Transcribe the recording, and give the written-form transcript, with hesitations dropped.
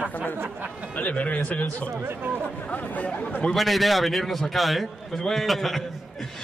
Vale, verga, ya salió el sol. Muy buena idea venirnos acá, ¿eh? Pues, güey.